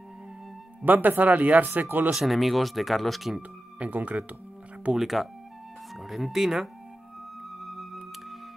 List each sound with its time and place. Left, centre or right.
0.8 s speech: right
2.1 s speech: centre
3.8 s speech: right
4.9 s speech: centre
7.6 s music: centre